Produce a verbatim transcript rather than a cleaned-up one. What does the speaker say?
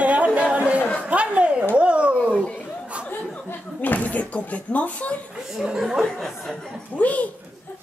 Allez, allez, allez, oh! Mais vous êtes complètement folle. Euh, moi? Oui.